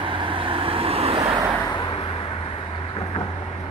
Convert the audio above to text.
(no speech)